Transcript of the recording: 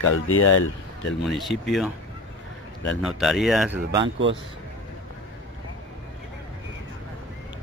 Alcaldía del municipio, las notarías, los bancos.